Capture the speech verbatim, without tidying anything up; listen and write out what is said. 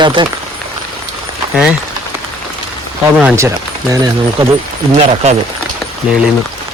ഏ അതൊന്ന് കാണിച്ചു തരാം ഞാൻ. നമുക്കത് ഇന്ന് ഇറക്കാതെ മേളിന്ന്.